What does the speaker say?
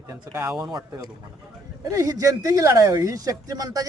त्यांचं काय आव्हान वाटतंय का तुम्हाला? अरे, ही जनतेची लढाई आहे, ही शक्तिमंताची.